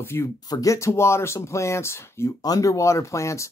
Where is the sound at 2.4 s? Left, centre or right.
Left.